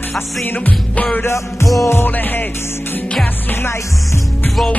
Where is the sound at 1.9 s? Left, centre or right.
Left.